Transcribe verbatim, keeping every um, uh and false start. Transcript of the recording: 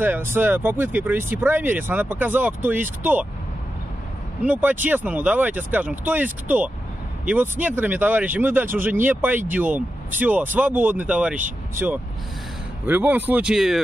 С попыткой провести праймериз, она показала, кто есть кто. Ну, по-честному, давайте скажем, кто есть кто. И вот с некоторыми товарищами мы дальше уже не пойдем. Все, свободны товарищи, все. В любом случае,